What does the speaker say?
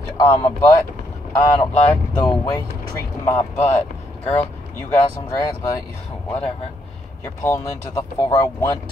You're on my butt. I don't like the way you treat my butt. Girl, you got some dreads, but you, whatever. You're pulling into the 401.